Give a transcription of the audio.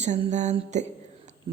ಚಂದ ಅಂತೆ.